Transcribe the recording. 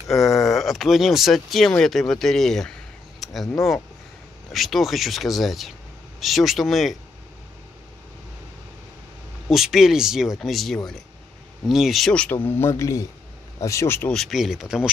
Отклонился от темы этой батареи. Но что хочу сказать. Все, что мы успели сделать, мы сделали. Не все, что могли, а все, что успели. Потому что